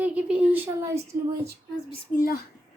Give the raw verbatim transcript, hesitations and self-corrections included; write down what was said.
Gibi inşallah üstüne boya çıkmaz. Bismillah.